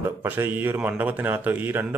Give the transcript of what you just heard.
പക്ഷേ ഈ ഒരു മണ്ഡപത്തിനകത്ത് ഈ രണ്ട്